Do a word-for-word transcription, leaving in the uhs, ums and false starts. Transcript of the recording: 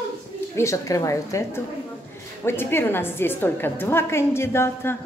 Видишь, открывают эту. Вот теперь у нас здесь только два кандидата.